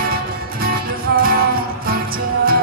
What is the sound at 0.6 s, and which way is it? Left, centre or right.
Music, right.